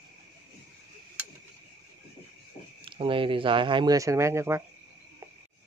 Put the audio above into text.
Con này thì dài 20 cm nhé các bác.